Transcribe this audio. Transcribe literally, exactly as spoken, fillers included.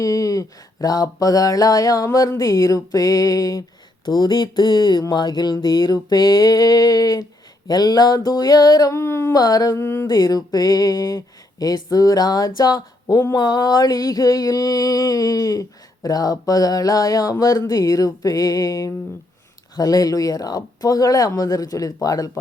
ராப்பகலாய் அமர்ந்திருப்பேன், துதித்து மகிழ்ந்திருப்பேன், எல்லா துயரம் மறந்திருப்பேன். இயேசு ராஜா உம் மாளிகையில் ராப்பகலாய் அமர்ந்திருப்பேன். ஹல்லேலூயா. ராப்பகலாய் அமர்ந்திரு சொல்லி பாடல்.